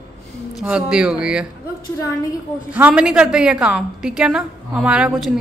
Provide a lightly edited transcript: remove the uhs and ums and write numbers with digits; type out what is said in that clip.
हद ही हो गई है। अगर चुराने की कोशिश हम नहीं करते ये काम, ठीक है ना, हमारा कुछ नहीं।